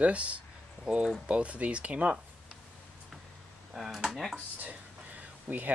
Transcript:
This, both of these came off. Next, we